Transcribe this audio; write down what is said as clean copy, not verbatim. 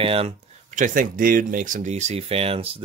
Fan, which I think Dude makes some DC fans.